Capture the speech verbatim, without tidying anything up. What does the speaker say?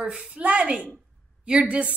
Fleming, your